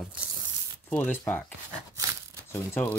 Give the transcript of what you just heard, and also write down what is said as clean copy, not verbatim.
For this pack. So in total,